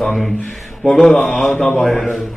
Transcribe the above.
Անում, բոլոր արոտավայրերը։